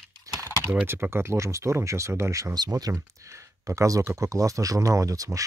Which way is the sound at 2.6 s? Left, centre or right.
Right.